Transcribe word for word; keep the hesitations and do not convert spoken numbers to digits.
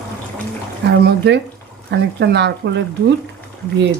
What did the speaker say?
তার মধ্যে খানিকটা নারকলের দুধ দিয়ে।